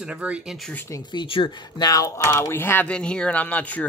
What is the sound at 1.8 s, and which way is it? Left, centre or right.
Speech, left.